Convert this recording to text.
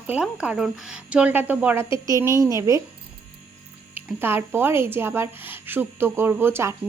রাখলাম, কারণ ঝোলটা তো বড়াতে টেনেই নেবে। তারপর এই যে আবার শুক্তো করব, চাটনি।